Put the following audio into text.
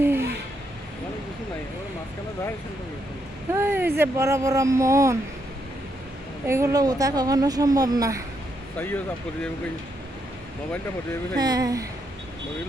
ওই যে বড় বড় মন, এগুলো উঠা কখনো সম্ভব না। হ্যাঁ।